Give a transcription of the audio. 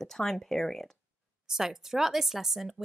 the time period. So throughout this lesson,